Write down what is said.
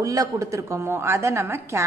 உள்ளே கொடுத்துருக்கோமோ அதை நம்ம.